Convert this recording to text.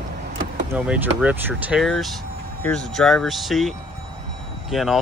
No major rips or tears. Here's the driver's seat. Again, all